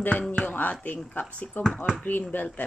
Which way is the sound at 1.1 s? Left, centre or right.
Left.